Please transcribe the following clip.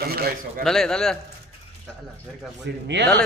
Dale, dale. Sin miedo. Dale.